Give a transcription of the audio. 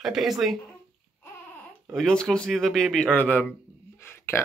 Hi, Paislee. Let's go see the baby or the cat.